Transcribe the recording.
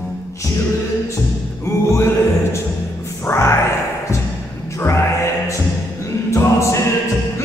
Chill it, will it, fry it, dry it, toss it.